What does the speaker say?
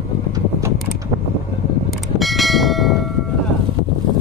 (no speech)